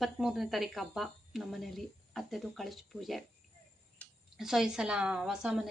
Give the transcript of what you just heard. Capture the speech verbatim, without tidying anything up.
ಇಪ್ಪತ್ತ್ಮೂರನೇ ತಾರೀಕು ಹಬ್ಬ ನಮ್ಮ ಮನೇಲಿ, ಅತ್ತೆದು ಕಳಶ ಪೂಜೆ. ಸೊ ಈ ಸಲ ಹೊಸ ಮನೆ.